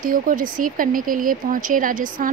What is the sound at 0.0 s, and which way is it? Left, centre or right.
Speech, right.